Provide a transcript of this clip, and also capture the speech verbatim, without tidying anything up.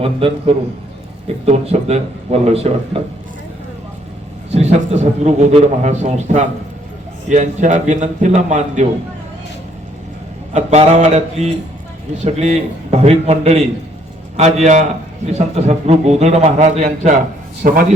वंदन करून एक दोन शब्द बोलावेसे वाटतात. श्री संत सद्गुरू गोदड महाराज संस्थान यांच्या विनंतीला मान देऊन आज बारावाड्यातली ही सगळी भाविक मंडळी आज या श्री संत सद्गुरू गोदड महाराज यांच्या समाधी.